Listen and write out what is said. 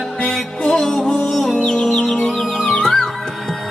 कुहू।